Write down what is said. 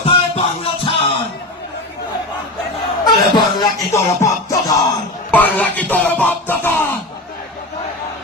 বাংলা ছাড়। আরে বাংলা কি তোর বাপ দাদার? বাংলা কি তোর বাপ দাদার?